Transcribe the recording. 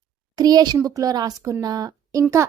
Creation బుక్లో రాసుకున్న, ఇంకా.